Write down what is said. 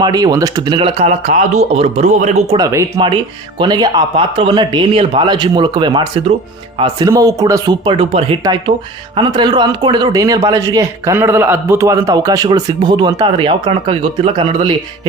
ಮಾಡಿ ಒಂದಷ್ಟು ದಿನಗಳ ಕಾಲ ಕಾದು ಅವರು ಬರುವವರೆಗೂ ಕೂಡ ವೆಯ್ಟ್ ಮಾಡಿ ಕೊನೆಗೆ ಆ ಪಾತ್ರವನ್ನು ಡೇನಿಯಲ್ ಬಾಲಾಜಿ ಮೂಲಕವೇ ಮಾಡಿಸಿದ್ರು. ಆ ಸಿನಿಮಾವು ಕೂಡ super duper hit ಆಯಿತು. ಆನಂತರ ಎಲ್ಲರೂ ಅಂದ್ಕೊಂಡಿದ್ರು ಡೇನಿಯಲ್ ಬಾಲಾಜಿಗೆ ಕನ್ನಡದಲ್ಲಿ ಅದ್ಭುತವಾದಂಥ ಅವಕಾಶಗಳು ಸಿಗಬಹುದು ಅಂತ. ಆದರೆ ಯಾವ ಕಾರಣಕ್ಕಾಗಿ ಗೊತ್ತಿಲ್ಲ, ಕನ್ನಡದಲ್ಲಿ.